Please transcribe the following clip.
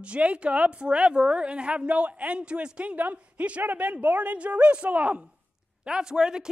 Jacob forever and have no end to his kingdom, he should have been born in Jerusalem. That's where the